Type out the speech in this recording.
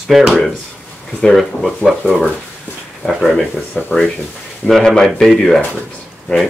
Spare ribs, because they're what's left over after I make this separation. And then I have my baby back ribs, right?